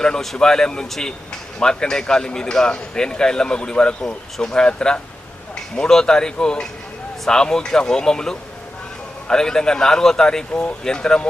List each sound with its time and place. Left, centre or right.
0.0 s speech: centre
10.5 s speech: left
10.8 s speech: centre